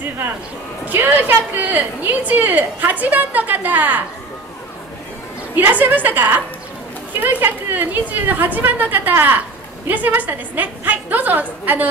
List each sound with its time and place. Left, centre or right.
0.8 s a woman's voice: right
5.6 s a woman's voice: right